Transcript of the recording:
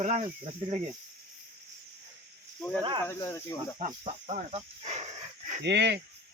रशी तिकडे घे. थांब, थांब, थांब, थांब. ए.